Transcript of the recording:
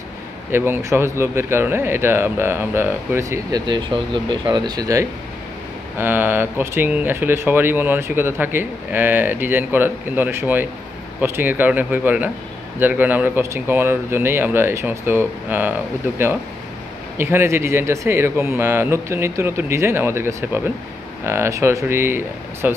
এবং সহজলভ্যের কারণে এটা আমরা আমরা করেছি, যাতে সহজলভ্যে সারা দেশে যায়। কস্টিং আসলে সবারই মন মানসিকতা থাকে ডিজাইন করার, কিন্তু অনেক সময় কস্টিংয়ের কারণে হয়ে পারে না, যার কারণে আমরা কস্টিং কমানোর জন্যেই আমরা এই সমস্ত উদ্যোগ নেওয়া। এখানে যে ডিজাইনটা আছে এরকম নিত্য নতুন ডিজাইন আমাদের কাছে পাবেন সরাসরি।